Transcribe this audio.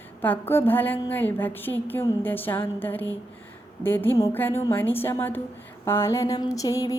പക്വഫലങ്ങൾ ഭക്ഷിക്കും ദശാന്തരെ. ദധിമുഖനു മനിശമതു പാലനം.